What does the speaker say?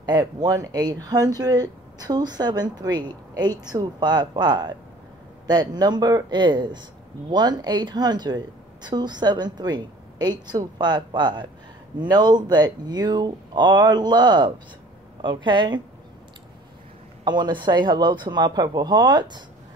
at 1-800-273-8255. That number is 1-800-273-8255. Know that you are loved, okay? I want to say hello to my Purple Hearts.